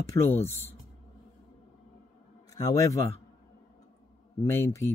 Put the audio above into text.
Applause. However, main people.